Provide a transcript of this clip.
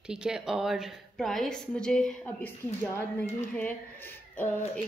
ठीक है। और प्राइस मुझे अब इसकी याद नहीं है। एक।